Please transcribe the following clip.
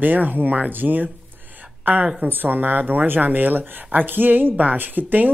Bem arrumadinha, ar-condicionado, uma janela. Aqui é embaixo, que tem.